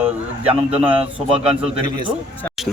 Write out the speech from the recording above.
జన్మదిన శుభాకాంక్షలు తెలుపుతూ.